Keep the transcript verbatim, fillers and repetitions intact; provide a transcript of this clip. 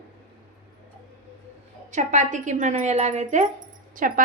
చపాతీకి మనం ఎలాగైతే చపాతీ.